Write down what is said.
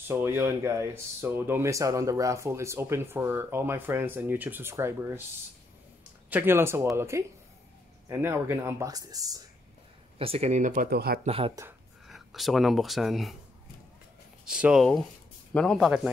So yun guys. So don't miss out on the raffle. It's open for all my friends and YouTube subscribers. Check nyo lang sa wall, okay? And now we're gonna unbox this. Kasi kanina pa to hot na hot. Gusto ko nang buksan. So, meron akong pocket knife.